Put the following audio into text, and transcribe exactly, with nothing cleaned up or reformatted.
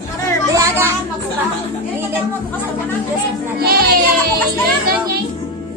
Diaga. Yay! Yay!